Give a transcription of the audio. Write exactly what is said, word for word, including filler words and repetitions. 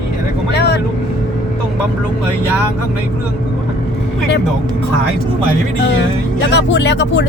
อะไรก็ไม่ แล้ว ไม่รู้ ต้องบำรุงไอ้ยางข้างในเครื่องกูว่าแม่งดอกกูขายซื้อใหม่ไม่ดีเลย แล้วก็พูดแล้วก็พูด